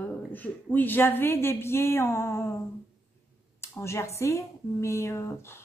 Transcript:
Oui, j'avais des biais en jersey, mais